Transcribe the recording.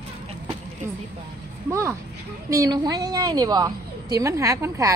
บ่ นี่หนูหัวใหญ่ๆ นี่บ่ ที่มันหักมันขาด